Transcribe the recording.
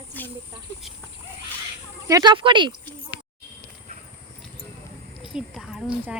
Net off করি। কি দারুণ জায়গা।